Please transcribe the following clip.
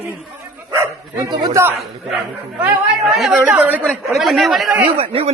ಬಂತು ಬಂತು. ಒಳಕ್ಕೆ, ಒಳಕ್ಕೆ, ಒಳಕ್ಕೆ, ಒಳಕ್ಕೆ, ನೀವು ನೀವು.